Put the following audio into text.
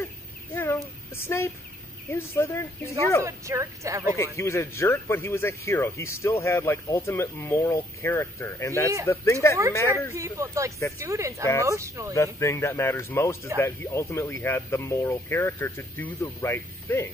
You know, Snape. He was a Slytherin. He's a hero. Also a jerk to everyone. Okay, he was a jerk, but he was a hero. He still had, like, ultimate moral character. And that's the thing that matters. People, like, students, emotionally. The thing that matters most is that he ultimately had the moral character to do the right thing.